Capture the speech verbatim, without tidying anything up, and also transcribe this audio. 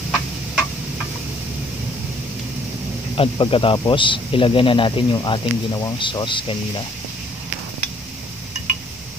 At pagkatapos, ilagay na natin yung ating ginawang sauce kanina.